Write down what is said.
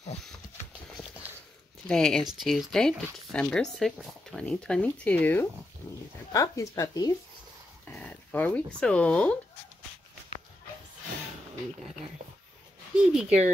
Today is Tuesday, December 6th, 2022. These are Poppy's puppies at 4 weeks old. So we got our baby girl.